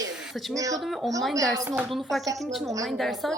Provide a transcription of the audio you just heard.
Saçımı yapıyordum ve online dersin olduğunu fark ettiğim için online dersi.